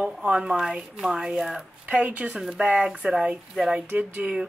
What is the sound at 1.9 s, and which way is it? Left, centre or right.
A woman's voice, right.